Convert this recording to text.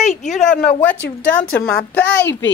You don't know what you've done to my baby.